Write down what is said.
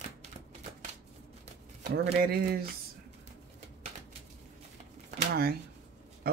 Wherever that is. Why?